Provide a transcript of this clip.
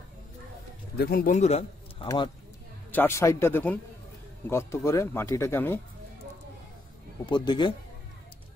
দেখুন বন্ধুরা, আমার চার সাইডটা দেখুন গর্ত করে মাটিটাকে আমি উপর দিকে।